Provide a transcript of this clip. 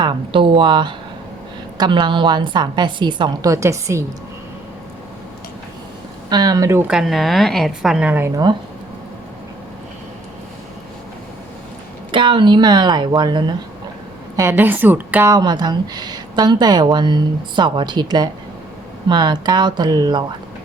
3 ตัว กำลังวัน384 2 ตัว 74มาดูกันนะ แอดฟันอะไรเนาะ9นี้มาหลายวันแล้วนะ แอดได้สูตร9มาตั้งแต่วันเสาร์อาทิตย์แล้ว มา9ตลอด